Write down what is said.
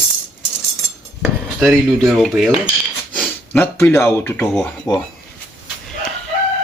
Старі люди робили. Надпиляв отут того. О.